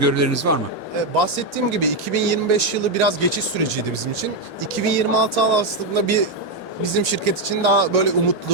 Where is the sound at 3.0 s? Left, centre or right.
Right.